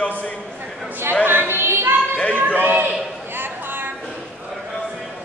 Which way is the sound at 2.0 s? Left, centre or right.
Left.